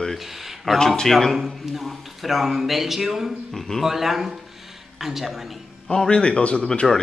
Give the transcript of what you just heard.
They Argentinian? No, from Belgium, Holland, and Germany. Oh, really? Those are the majority.